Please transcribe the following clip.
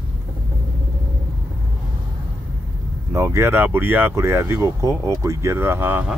Na ũngĩenda mbũri ya kũrĩa thigũkũ ũkũingĩrĩra haha.